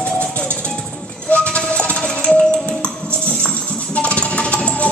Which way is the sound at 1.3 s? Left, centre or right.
Left.